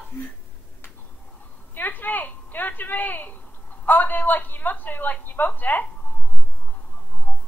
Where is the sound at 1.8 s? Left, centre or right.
Left.